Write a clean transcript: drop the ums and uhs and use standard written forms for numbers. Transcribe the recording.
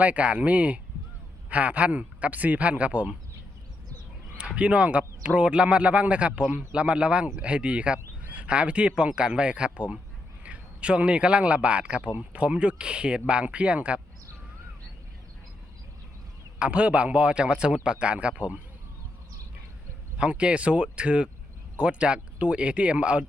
รายการมี5,000กับ4,000ครับผม พี่น้องกับโปรดระมัดระวังนะครับ ผมระมัดระวังให้ดีครับ หาวิธีป้องกันไว้ครับผม ช่วงนี้กำลังระบาดครับผม ผมอยู่เขตบางเพียงครับอำเภอบางบอจังหวัดสมุทรปราการครับผมของเจสุถือกดจากตู้ ATM เอา